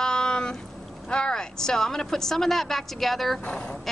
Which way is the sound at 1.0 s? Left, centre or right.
Centre.